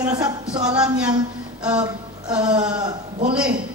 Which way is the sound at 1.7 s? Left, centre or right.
Centre.